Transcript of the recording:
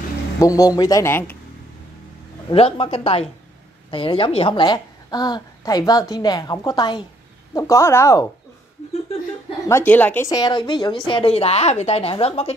Buồn buồn bị tai nạn rớt mất cánh tay thì nó giống gì, không lẽ thầy vào thiên đàng không có tay? Không có đâu, nó chỉ là cái xe thôi. Ví dụ như xe đi đã bị tai nạn rớt mất cái.